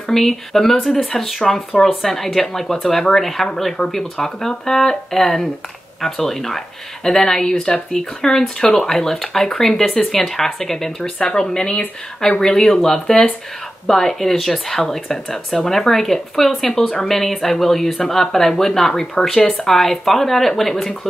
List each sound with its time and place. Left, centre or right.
0.1 s speech: centre
11.2 s speech: centre